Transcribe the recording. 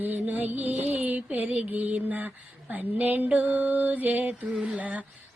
నేనయ్యి పెరిగిన 12 చేతుల.